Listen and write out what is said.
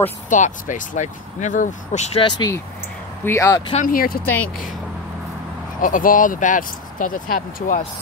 Thought space. Like, whenever we're stressed, we come here to think of all the bad stuff that's happened to us.